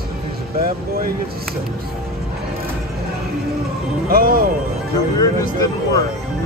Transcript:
If he's a bad boy, he gets a 6. Oh, the weirdness didn't work.